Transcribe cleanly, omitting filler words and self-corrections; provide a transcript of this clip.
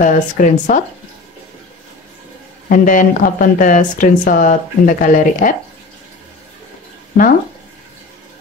A screenshot and then open the screenshot in the gallery app. Now,